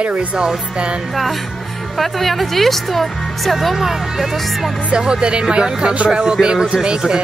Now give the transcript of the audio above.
Results than. Да. Поэтому я надеюсь, что у себя дома я тоже смогу. So I hope that in my own country I will be able to make it.